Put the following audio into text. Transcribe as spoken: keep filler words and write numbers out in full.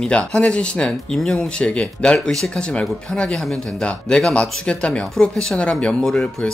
한혜진 씨는 임영웅 씨에게 날 의식하지 말고 편하게 하면 된다. 내가 맞추겠다며 프로페셔널한 면모를 보였습니다.